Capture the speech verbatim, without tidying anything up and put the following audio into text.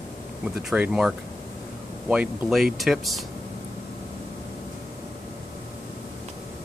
With the trademark white blade tips.